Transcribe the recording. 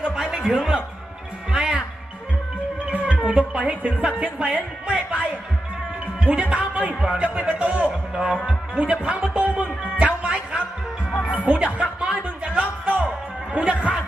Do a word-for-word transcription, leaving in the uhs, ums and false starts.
ก็ไปไม่ถึงหรอก ไม่อ่ะ กูต้องไปให้ถึงสักเชียงแสน ไม่ไป กูจะตามไป จะปิดประตู กูจะพังประตูมึง เจ้าไม้ครับ กูจะหักไม้มึง จะล็อกโซ่ กูจะฆ่า